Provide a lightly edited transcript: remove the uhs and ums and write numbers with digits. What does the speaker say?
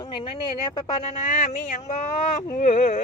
เห็นไหมนี่เนี่ยป้าๆ น้าๆ มีหยังบ่ เว้